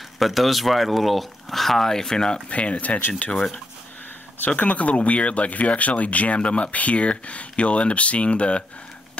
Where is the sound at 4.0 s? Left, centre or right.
Left.